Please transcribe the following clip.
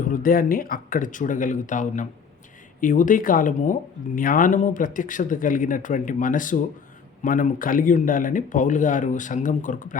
హృదయాన్ని అక్కడ చూడగలుగుతా ఉన్నాం. ఈ ఉదయకాలము జ్ఞానము, ప్రత్యక్షత కలిగినటువంటి మనసు మనము కలిగి ఉండాలని పౌలు గారు సంఘం కొరకు.